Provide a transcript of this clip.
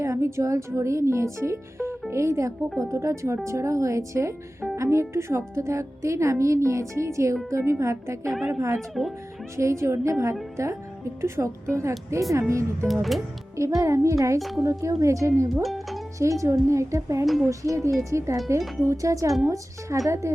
আমি জল ঝরিয়ে নিয়েছি। এই দেখো কতটা ঝরঝরা হয়েছে। আমি একটু শক্ত থাকতেই নামিয়ে নিয়েছি, যেহেতু আমি ভাতটাকে আবার ভাজবো সেই জন্যে ভাতটা একটু শক্ত থাকতেই নামিয়ে নিতে হবে। এবার আমি রাইসগুলোকেও ভেজে নেব। সেই জন্য একটা প্যান বসিয়ে দিয়েছি, তাতে 2 চা চামচ সাদা তেল।